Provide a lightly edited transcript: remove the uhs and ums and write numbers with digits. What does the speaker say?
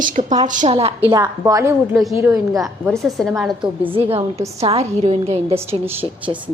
ఇష్క్, పాఠశాల ఇలా బాలీవుడ్లో హీరోయిన్గా వరుస సినిమాలతో బిజీగా ఉంటూ స్టార్ హీరోయిన్గా ఇండస్ట్రీని షేక్ చేసింది.